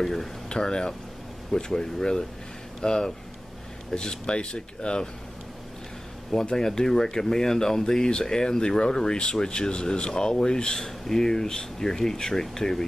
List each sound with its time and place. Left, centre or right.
0.0 s speech: centre
0.5 s speech: centre
6.4 s speech: centre